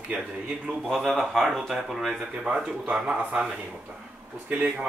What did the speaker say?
किया जाए। ये ग्लू बहुत ज़्यादा हार्ड होता है पोलराइज़र के बाद, जो उतारना आसान नहीं होता। उसके लिए एक हमारे